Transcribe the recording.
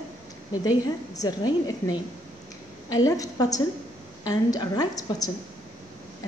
لديها زرين اثنين، a left button and a right button.